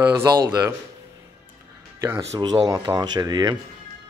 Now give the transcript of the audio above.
Zaldır. Gəlin sizi bu zalla tanış eləyim.